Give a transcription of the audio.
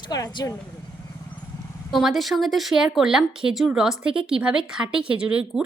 করার জন্য। তোমাদের সঙ্গে তো শেয়ার করলাম খেজুর রস থেকে কিভাবে খাঁটি খেজুরের গুড়।